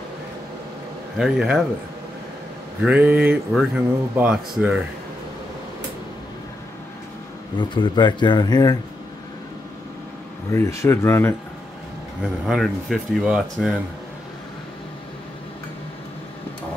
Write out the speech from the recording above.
There you have it. Great working little box there. We'll put it back down here where you should run it with 150 watts in.